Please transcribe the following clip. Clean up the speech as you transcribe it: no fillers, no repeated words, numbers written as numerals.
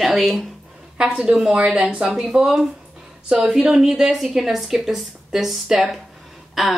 Definitely have to do more than some people. So if you don't need this, you can just skip this step.